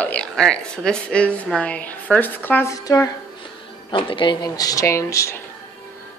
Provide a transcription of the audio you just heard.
Oh yeah, alright, so this is my first closet door. I don't think anything's changed.